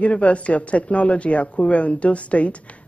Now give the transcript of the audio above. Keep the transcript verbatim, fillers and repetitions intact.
University of Technology, Akure, Ondo State.